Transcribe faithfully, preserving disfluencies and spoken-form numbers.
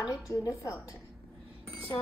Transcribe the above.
Through the filter. So.